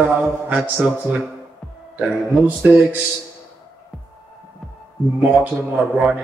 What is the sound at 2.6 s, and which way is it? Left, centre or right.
Speech, centre.